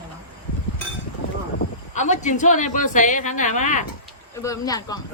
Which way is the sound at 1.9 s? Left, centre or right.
Centre.